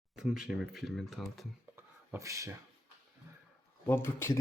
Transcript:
Tanıtım şey mi, filmin tanıtım afişi. Bu kedi.